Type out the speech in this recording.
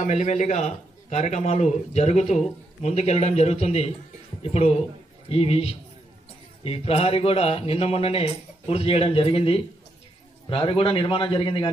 మెల్లిమెల్లిగా కార్యక్రమాలు జరుగుతూ ముందుకెళ్ళడం జరుగుతుంది. ఇప్పుడు ఈ ప్రహరీ కూడా నిన్న మొన్ననే పూర్తి చేయడం జరిగింది. ప్రహరీ కూడా నిర్మాణం జరిగింది. కానీ.